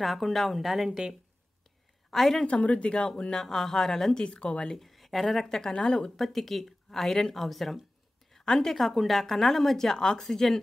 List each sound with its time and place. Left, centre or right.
0.0 s a woman's voice: centre
2.1 s a woman's voice: centre
2.4 s a woman's voice: left; by 4.2 s centre
4.2 s speech: left
4.6 s speech: centre
5.7 s a woman's voice: left
6.1 s a woman's voice: centre
7.3 s a woman's voice: centre
8.3 s a sound: centre
8.7 s a woman's voice: centre
10.2 s a woman's voice: centre